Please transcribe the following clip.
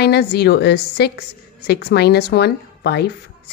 Minus 0 is 6, 6 minus 1, 5.